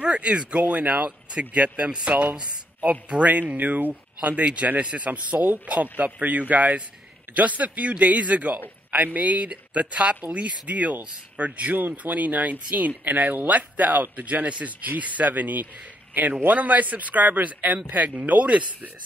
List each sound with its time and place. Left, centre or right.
0.0 s speech: right